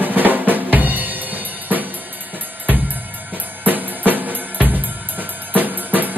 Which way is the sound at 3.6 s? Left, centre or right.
Right.